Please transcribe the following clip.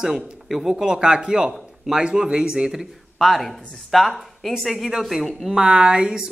Eu vou colocar aqui, ó, mais uma vez entre parênteses, tá? Em seguida eu tenho mais